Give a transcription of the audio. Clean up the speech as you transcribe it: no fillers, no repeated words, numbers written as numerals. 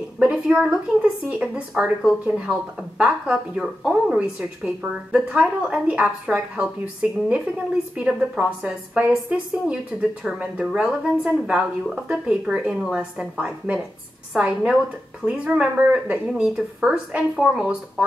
But if you are looking to see if this article can help back up your own research paper, the title and the abstract help you significantly speed up the process by assisting you to determine the relevance and value of the paper in less than 5 minutes. Side note, please remember that you need to first and foremost